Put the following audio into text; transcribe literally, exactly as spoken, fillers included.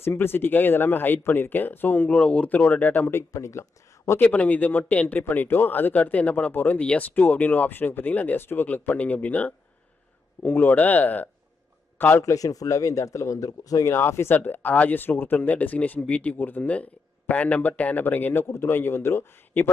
சிம்பிளிசிட்டிக்காக இதெல்லாமே ஹைட் பண்ணியிருக்கேன். ஸோ உங்களோட ஒருத்தரோட டேட்டா மட்டும் பண்ணிக்கலாம். ஓகே, இப்போ நம்ம இதை மட்டும் என்ட்ரி பண்ணிட்டோம். அதுக்கு அடுத்து என்ன பண்ண போகிறோம், இந்த எஸ் டூ அப்படின்னு ஒரு ஆப்ஷனுக்கு பார்த்தீங்களா, அந்த எஸ் டூவை கிளிக் பண்ணிங்க அப்படின்னா உங்களோட கால்குலேஷன் ஃபுல்லாகவே இந்த இடத்துல வந்திருக்கும். ஸோ இங்கே நான் ஆஃபீஸ் அட் ராஜேஷ்னு கொடுத்துருந்தேன், டெசிக்னேஷன் பிடி கொடுத்துருந்தேன், pan number, tan number இங்கே என்ன கொடுத்தனோ இங்கே வந்துடும். இப்போ.